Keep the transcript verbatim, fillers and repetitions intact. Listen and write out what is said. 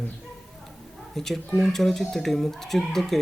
নিচের কোন চলচ্চিত্রটি মুক্তিযুদ্ধকে